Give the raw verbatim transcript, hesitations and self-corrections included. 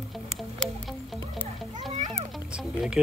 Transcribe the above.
It's gonna be a good